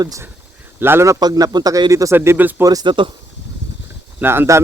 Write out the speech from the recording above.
Lalo na pag napunta kayo dito sa Devil's Forest na to. Na ang dami.